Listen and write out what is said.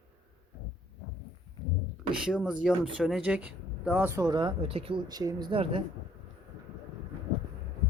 Işığımız yanıp sönecek. Daha sonra öteki şeyimiz nerede?